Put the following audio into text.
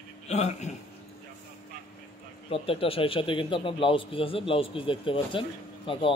প্রত্যেকটা শাড়ির সাথে কিন্তু আপনার ব্লাউজ পিস আছে, ব্লাউজ পিস দেখতে পাচ্ছেন ফাঁকা।